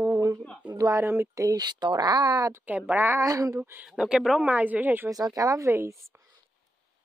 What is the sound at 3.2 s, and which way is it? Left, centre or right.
Speech, right.